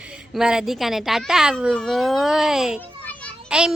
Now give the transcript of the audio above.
મારા દીકાને ટાટા આવવું હોય. એ.